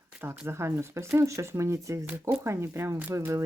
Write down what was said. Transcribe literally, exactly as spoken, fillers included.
Так, загально спросив, щось мені ці закохані прям вивели.